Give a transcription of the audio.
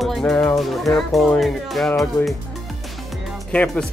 But now the hair pulling, it got ugly. Campus.